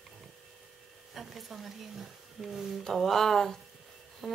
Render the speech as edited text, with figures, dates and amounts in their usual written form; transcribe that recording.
อัดไป2 นาทีนะ แต่ว่า